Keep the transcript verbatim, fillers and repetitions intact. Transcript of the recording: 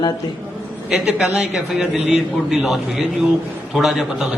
تے ایہہ تے پہلاں اک F I R Delhi airport the launch ہوئی ہے جی، اوہ تھوڑا جیہا پتہ۔